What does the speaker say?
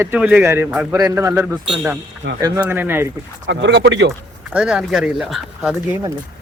ഏറ്റവും വലിയ കാര്യം അക്ബർ എന്റെ നല്ലൊരു ബെസ്റ്റ് ഫ്രണ്ടാണ്, എന്നും അങ്ങനെ തന്നെ ആയിരിക്കും. അക്ബർ കപ്പടിക്കോ? അതിന് എനിക്കറിയില്ല, അത് ഗെയിമല്ലേ.